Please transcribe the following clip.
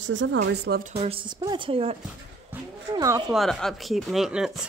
I've always loved horses, but I tell you what, there's an awful lot of upkeep, maintenance.